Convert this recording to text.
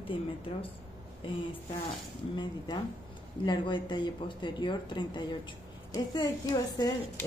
Centímetros en esta medida, largo de talle posterior 38. Este de aquí va a ser